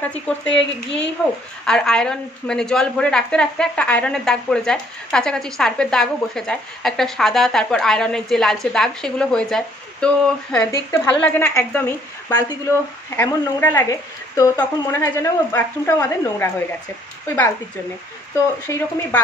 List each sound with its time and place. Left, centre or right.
0.0 s a woman's voice: centre
0.6 s speech: left
1.7 s a woman's voice: centre
18.7 s speech: centre